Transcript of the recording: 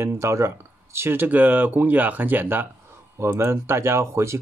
到这儿。其实这个工具啊很简单，我们大家回去。